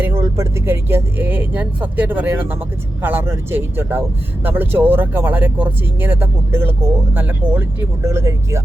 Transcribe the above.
കാര്യങ്ങൾ ഉൾപ്പെടുത്തി കഴിക്കുക. ഞാൻ സത്യമായിട്ട് പറയണം, നമുക്ക് കളറിനൊരു ചേഞ്ച് ഉണ്ടാവും. നമ്മൾ ചോറൊക്കെ വളരെ കുറച്ച് ഇങ്ങനത്തെ ഫുഡുകൾ, നല്ല ക്വാളിറ്റി ഫുഡുകൾ കഴിക്കുക.